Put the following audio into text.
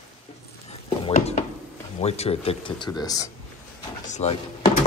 I'm way too addicted to this. It's like